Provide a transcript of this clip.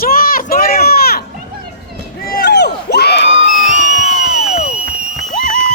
Артуріо!